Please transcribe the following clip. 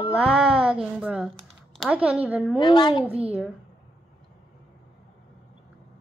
Lagging, bro. I can't even move here.